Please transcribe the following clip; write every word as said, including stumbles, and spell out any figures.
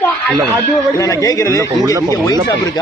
இல்ல, நான் கேக்குறது இங்க இங்க ஒயின் ஷாப் இருக்கா?